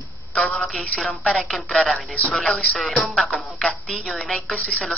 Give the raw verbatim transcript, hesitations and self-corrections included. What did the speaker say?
Todo lo que hicieron para que entrara a Venezuela hoy se derrumba como un castillo de naipes y se los